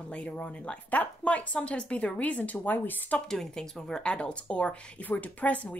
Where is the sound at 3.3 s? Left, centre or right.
Centre; by 5.8 s left.